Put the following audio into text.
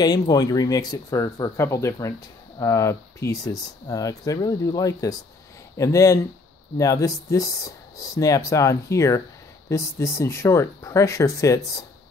I am going to remix it for a couple different pieces because I really do like this. And then now this snaps on here. This in short pressure fits.